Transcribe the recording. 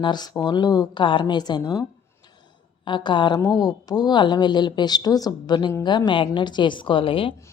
స్పూన్లు కారం వేసాను. ఆ కారము, ఉప్పు, అల్లం వెల్లుల్లి పేస్టు శుభ్రంగా మ్యాగ్నేట్ చేసుకోవాలి.